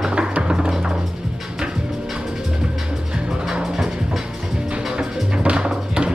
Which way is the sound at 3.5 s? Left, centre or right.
Centre.